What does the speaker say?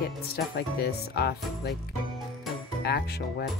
Get stuff like this off like the actual website.